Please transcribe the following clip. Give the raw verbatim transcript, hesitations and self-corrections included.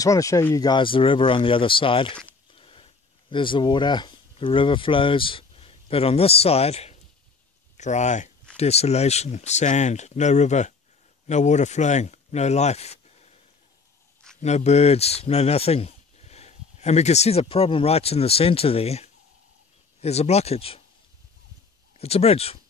Just want to show you guys the river on the other side. There's the water, the river flows, but on this side, dry, desolation, sand, no river, no water flowing, no life, no birds, no nothing. And we can see the problem right in the center there. There's a blockage. It's a bridge.